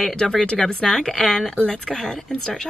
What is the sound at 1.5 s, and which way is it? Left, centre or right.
Speech, left.